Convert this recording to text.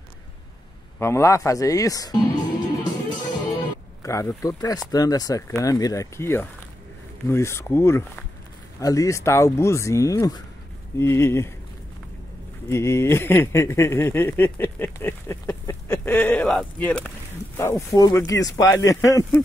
Vamos lá fazer isso? Cara, eu tô testando essa câmera aqui, ó, no escuro. Ali está o buzinho e lasqueira, tá o fogo aqui espalhando.